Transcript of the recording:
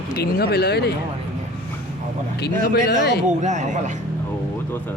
กินเข้าไปเลยดิ กินเข้าไปเลย ก็ผูกได้ โอ้โหตัวเสริม